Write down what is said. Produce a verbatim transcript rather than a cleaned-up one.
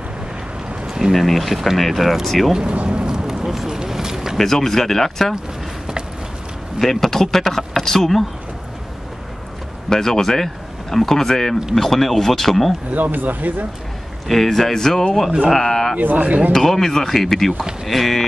הנה אני אחליף כאן את הציור. באזור מסגד אל-אקצא, והם פתחו פתח עצום באזור הזה. המקום הזה מכונה אורוות שלמה. האזור המזרחי זה? זה האזור הדרום-מזרחי בדיוק.